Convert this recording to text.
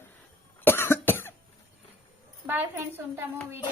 Bye friends, ఉంటాము. Video.